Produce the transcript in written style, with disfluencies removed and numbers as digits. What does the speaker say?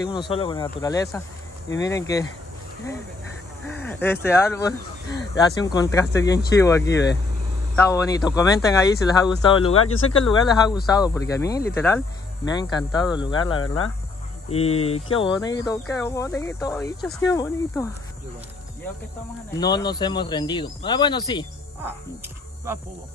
Uno solo con la naturaleza. Y miren que este árbol hace un contraste bien chivo aquí, ve. Está bonito. Comenten ahí si les ha gustado el lugar. Yo sé que el lugar les ha gustado porque a mí literal me ha encantado el lugar, la verdad. Y qué bonito, bichos, qué bonito. No nos hemos rendido. Ah, bueno, sí. Ah,.